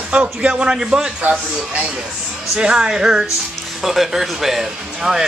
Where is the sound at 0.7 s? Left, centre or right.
Centre.